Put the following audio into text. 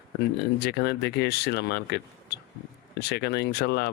যেখানে দেখে এসেছিলাম মার্কেট, সেখানে ইনশাল্লাহ।